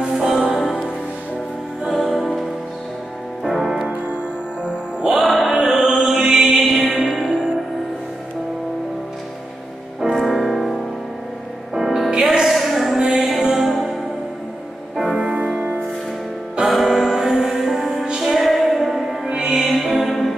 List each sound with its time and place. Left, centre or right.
0.0 s music: centre
0.6 s music: centre
1.9 s music: centre
3.4 s music: centre
5.0 s mantra: centre
7.2 s music: centre
10.1 s music: centre
15.1 s music: centre
16.6 s music: centre
19.2 s music: centre
19.6 s music: centre